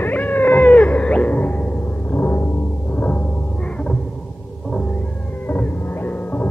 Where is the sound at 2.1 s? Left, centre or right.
Left.